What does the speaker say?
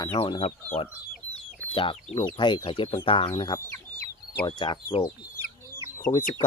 านเฮานะครับปลอด จากโรคภัยไข้เจ็บต่างๆนะครับ ปลอดจากโรค โควิด-19